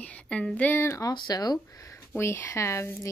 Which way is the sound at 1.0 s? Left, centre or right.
Left.